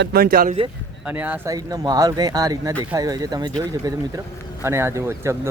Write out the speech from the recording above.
પણ ચાલુ છે અને આ સાઈડનો માહોલ કંઈ આ રીતના દેખાઈ રહ્યો છે, તમે જોઈ શકો છો મિત્રો. અને આ જુઓ ચકદો.